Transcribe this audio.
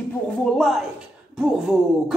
Pour vos likes, pour vos.